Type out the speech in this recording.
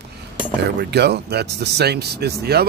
There we go. That's the same as the other.